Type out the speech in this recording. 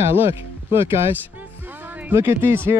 Yeah, look guys. Look at these here.